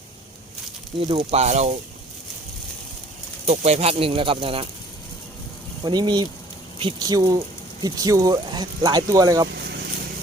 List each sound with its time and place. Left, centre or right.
0.9 s speech: right
3.4 s speech: right
5.8 s speech: centre
9.5 s vehicle: right